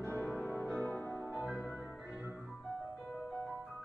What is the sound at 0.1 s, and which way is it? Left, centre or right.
Music, left.